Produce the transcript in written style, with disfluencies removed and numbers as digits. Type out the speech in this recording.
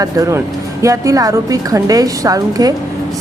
धरून यातील आरोपी खंडेश साळुंखे.